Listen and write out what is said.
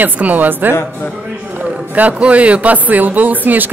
Немецком у вас, да? Да. Какой посыл был с Мишкой?